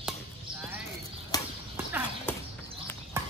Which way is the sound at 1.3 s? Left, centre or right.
Centre.